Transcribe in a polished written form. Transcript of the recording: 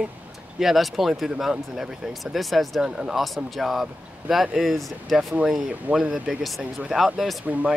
Yeah, that's pulling through the mountains and everything. So this has done an awesome job. That is definitely one of the biggest things. Without this, we might